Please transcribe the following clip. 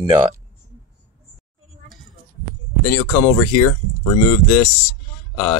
Nut. Then you'll come over here, remove this